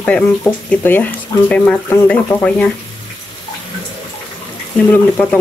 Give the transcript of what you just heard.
Sampai empuk gitu ya, sampai mateng deh pokoknya. Ini belum dipotong.